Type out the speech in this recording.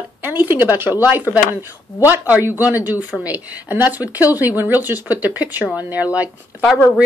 Anything about your life, about anything. What are you going to do for me? And that's what kills me when realtors put their picture on there. Like, if I were a